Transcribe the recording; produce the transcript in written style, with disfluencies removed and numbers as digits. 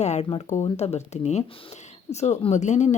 Add ಮಾಡ್ಕೊತ ಬರ್ತೀನಿ. So ಮೊದಲೇ.